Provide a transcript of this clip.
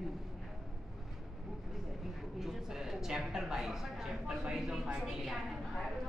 जो chapter wise of RTI.